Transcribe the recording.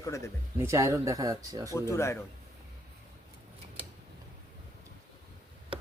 করে দেবেন। নিচে আয়রন দেখা যাচ্ছে, অসুবিধা নেই। প্রচুর আয়রন।